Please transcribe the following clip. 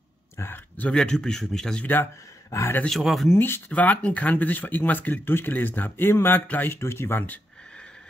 Ach, das war wieder typisch für mich, dass ich auch auf nicht warten kann, bis ich irgendwas durchgelesen habe. Immer gleich durch die Wand.